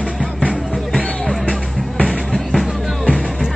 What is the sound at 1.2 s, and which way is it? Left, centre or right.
Music, centre.